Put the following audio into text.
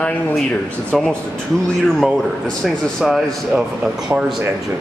Liters. It's almost a 2-liter motor. This thing's the size of a car's engine.